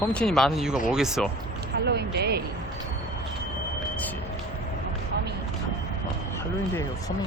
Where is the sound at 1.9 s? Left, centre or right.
Right.